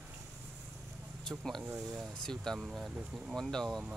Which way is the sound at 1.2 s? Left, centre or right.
Centre.